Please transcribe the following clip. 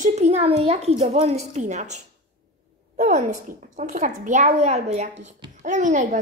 Przypinamy jakiś dowolny spinacz. Dowolny spinacz, na przykład biały albo jakiś, ale mi najbardziej.